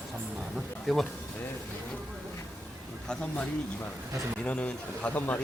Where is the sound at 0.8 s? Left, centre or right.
Centre.